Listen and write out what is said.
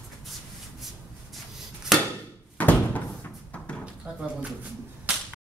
Tak level.